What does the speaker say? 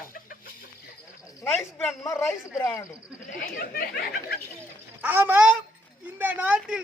Nice brand, rice brand. ஆமா, இந்த நாட்டில்.